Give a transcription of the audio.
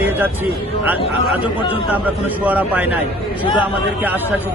যাচ্ছি, আজও পর্যন্ত আমরা কোনো সুরাহা পাই নাই। শুধু আমাদেরকে আশ্বাস।